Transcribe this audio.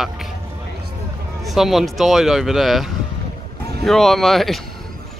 Someone's died over there. You're right, mate.